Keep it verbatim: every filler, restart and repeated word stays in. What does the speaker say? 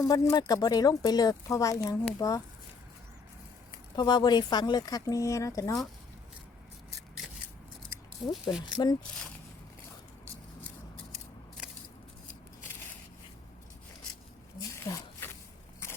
มันมันก็บ่ได้ลงไปเลิกเพราะว่าอิหยังฮู้บ่ เพราะว่าบ่ได้ฝังเลิกคักแน่เนาะจ้ะเนาะ อุ๊ยมัน